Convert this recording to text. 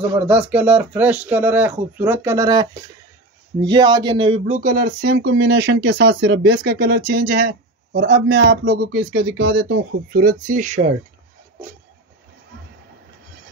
ज़बरदस्त colour, fresh colour है, खूबसूरत कलर है। ये आगे navy blue colour same combination के साथ, सिर्फ बेस का कलर चेंज है। और अब मैं आप लोगों को इसका दिखा देता हूँ खूबसूरत सी शर्ट।